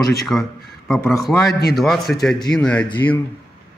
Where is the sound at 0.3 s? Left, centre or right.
Centre.